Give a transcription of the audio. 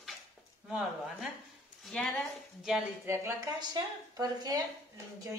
Molt bona. I ara ja li trec la caixa perquè jo